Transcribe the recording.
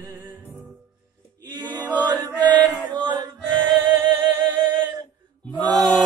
Y volver, volver, volver.